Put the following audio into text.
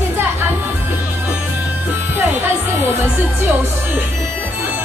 现在安，对，但是我们是旧式。